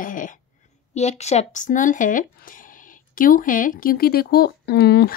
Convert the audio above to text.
है, ये एक्सेप्शनल है। क्यों है? क्योंकि देखो।